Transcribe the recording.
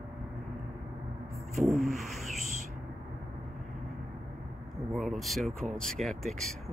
Fools. A world of so-called skeptics.